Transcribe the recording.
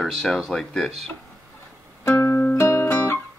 It sounds like this.